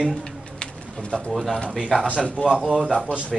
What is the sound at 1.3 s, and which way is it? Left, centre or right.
Speech, centre.